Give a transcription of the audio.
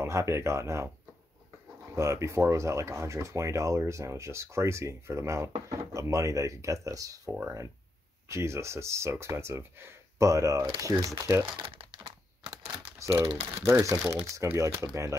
I'm happy I got it now. But before it was at like $120, and it was just crazy for the amount of money that you could get this for. And Jesus, it's so expensive. But here's the kit. So very simple. It's going to be like the Bandai.